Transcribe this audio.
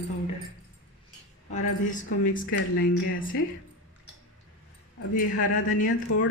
Powder. और अभी इसको मिक्स कर लेंगे ऐसे। अभी हरा धनिया थोड़ा।